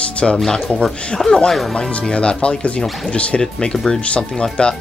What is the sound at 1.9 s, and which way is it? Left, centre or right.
Music, left.